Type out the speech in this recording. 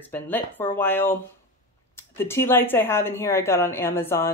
It's been lit for a while. The tea lights I have in here, I got on Amazon.